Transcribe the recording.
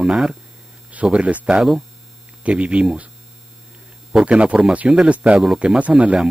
Sobre el Estado que vivimos. Porque en la formación del Estado lo que más anhelamos.